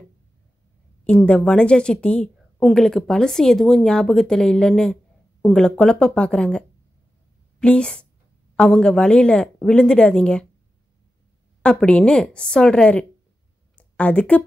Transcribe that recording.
இந்த வனஜா சித்தி உங்களுக்கு பழசு எதுவும் ஞாபகத்தில் இல்லைன்னு உங்களை குழப்ப பார்க்குறாங்க. ப்ளீஸ் அவங்க வலையில் விழுந்துடாதீங்க அப்படின்னு சொல்கிறாரு. அதுக்கு